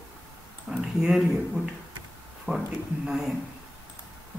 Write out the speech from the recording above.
and here you put 49.